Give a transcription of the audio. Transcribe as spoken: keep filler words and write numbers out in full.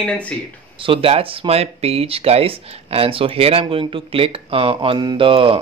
And see it. So that's my page, guys. And so here I'm going to click uh, on the